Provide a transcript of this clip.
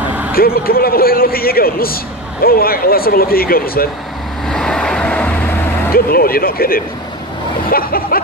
Come and have a look at your guns. All right, let's have a look at your guns then. Good Lord, you're not kidding.